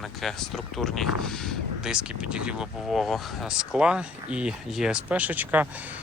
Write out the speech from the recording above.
Структурні диски підігрів лобового скла і ЄСПшечка.